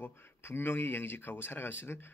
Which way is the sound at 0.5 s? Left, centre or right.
Left.